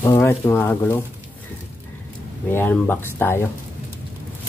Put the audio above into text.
Alright mga kagulong, may unbox tayo.